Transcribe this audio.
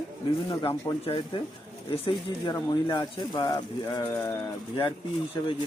বিভিন্ন গ্রাম পঞ্চায়েতে এসএইচজি যারা মহিলা আছে বা ভিআরপি হিসেবে যে